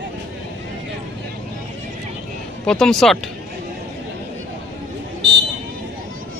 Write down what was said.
প্রথম শট।